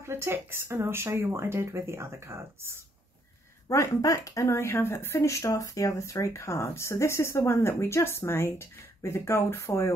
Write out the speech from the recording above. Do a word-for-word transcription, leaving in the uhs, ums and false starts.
Couple of ticks and I'll show you what I did with the other cards. Right, I'm back and I have finished off the other three cards. So this is the one that we just made with the gold foil.